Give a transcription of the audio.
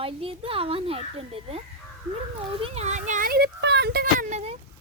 വലുതാവാനായിട്ടുണ്ട് ഇത്. ഇങ്ങോട്ട് നോക്കി, ഞാനിതിപ്പോഴാണ് കാണുന്നത്.